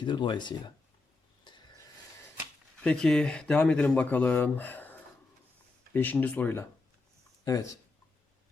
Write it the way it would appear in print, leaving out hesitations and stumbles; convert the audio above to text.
Dolayısıyla. Peki devam edelim bakalım. Beşinci soruyla. Evet.